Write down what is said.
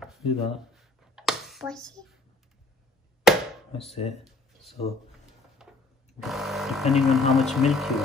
Do that. That's it. So depending on how much milk you